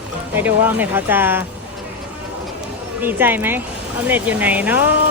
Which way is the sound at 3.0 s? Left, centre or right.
Centre.